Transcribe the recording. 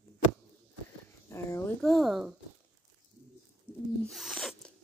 There we go.